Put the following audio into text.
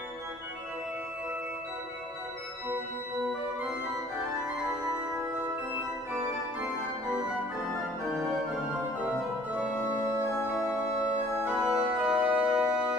(no speech)